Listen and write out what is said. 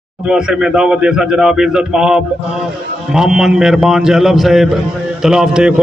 واسطے میں دعوت دیساں جناب عزت مآب محمد مہربان جہلب صاحب، تلاوت۔